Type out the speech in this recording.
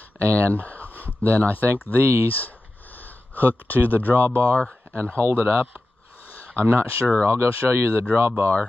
And then I think these hook to the drawbar and hold it up. I'm not sure. I'll go show you the drawbar.